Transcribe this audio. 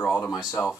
All to myself.